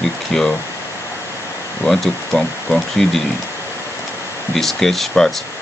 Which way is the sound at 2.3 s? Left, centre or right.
Left.